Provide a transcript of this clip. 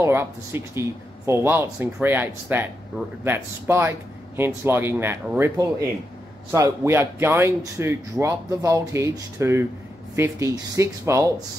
Up to 64 volts and creates that spike, hence logging that ripple in. So we are going to drop the voltage to 56 volts.